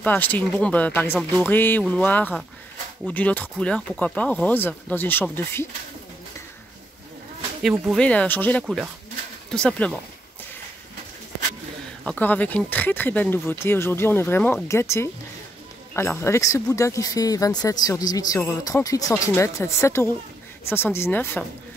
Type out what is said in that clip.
Pas acheter une bombe par exemple dorée ou noire ou d'une autre couleur, pourquoi pas, rose, dans une chambre de fille. Et vous pouvez changer la couleur, tout simplement. Encore avec une très très belle nouveauté. Aujourd'hui, on est vraiment gâtés. Alors, avec ce Bouddha qui fait 27 sur 18 sur 38 cm, 7,79 €.